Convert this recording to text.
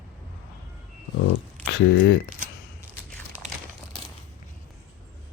Okay.